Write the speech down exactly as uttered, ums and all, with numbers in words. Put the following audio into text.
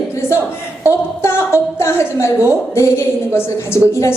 그래서 없다 없다 하지 말고 내게 있는 것을 가지고 일하시.